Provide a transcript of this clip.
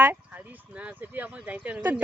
ছাড়িস না, সেটি আমার যাইতে। তো।